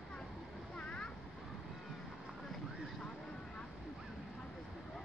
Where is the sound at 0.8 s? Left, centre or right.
Centre.